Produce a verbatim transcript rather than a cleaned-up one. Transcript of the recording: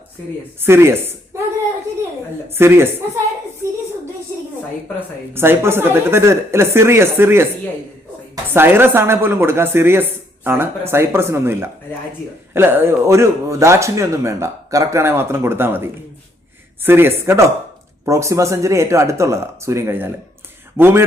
Sirius. Sirius. ഞാൻ അത് ശരിയല്ലേ? അല്ല. സിറിയസ്. ഞാൻ സീരിയസ് ഉദ്ദേശിച്ചിരിക്കുന്നത്. സൈപ്രസ് ആയിരിക്കും. സൈപ്രസ് ഒക്കെ തെറ്റ് തെറ്റ് തെറ്റ്. ഇല്ല, സിറിയസ്, സിറിയസ്. ഈ ആയിരിക്കും. സൈ- സൈറസ് ആണെ പോലും കൊടുക്കാം. സിറിയസ് ആണ്, സൈപ്രസിനൊന്നുമില്ല. രാജ്യം. അല്ല, ഒരു ദാക്ഷിണ്യമൊന്നും വേണ്ട, കറക്റ്റ് ആണെങ്കിൽ മാത്രം കൊടുത്താൽ മതി. സിറിയസ് കേട്ടോ. പ്രോക്സിമ സെഞ്ചുറി ഏറ്റവും അടുത്തുള്ളതാ സൂര്യൻ കഴിഞ്ഞാൽ. ഭൂമിയുടെ.